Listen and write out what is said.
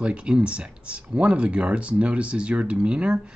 Like insects. One of the guards notices your demeanor.